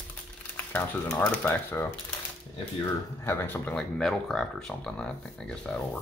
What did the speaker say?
Counts as an artifact, so if you're having something like Metalcraft or something, I guess that'll work.